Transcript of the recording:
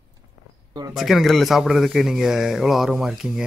Chicken grill சாப்பிட்றதுக்கு நீங்கள் எவ்வளோ ஆர்வமாக இருக்கீங்க?